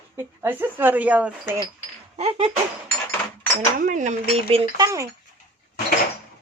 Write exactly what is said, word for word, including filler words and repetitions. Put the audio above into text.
Ay, sus Maria Jose. Ano naman, nang bibintang eh.